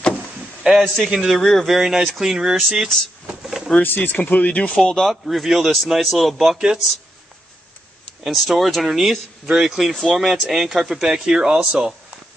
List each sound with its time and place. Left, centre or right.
0.7 s speech: centre
1.3 s speech: centre
3.4 s pigeon: centre
3.8 s speech: left
4.8 s speech: centre
5.1 s speech: centre
8.3 s speech: centre
9.9 s speech: centre